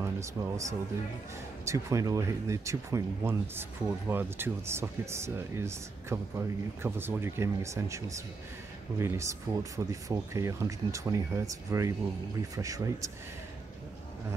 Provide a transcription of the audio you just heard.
As well. So the 2.08, the 2.1 support via the two of the sockets is covered by, covers all your gaming essentials. Really, support for the 4K 120 Hz variable refresh rate.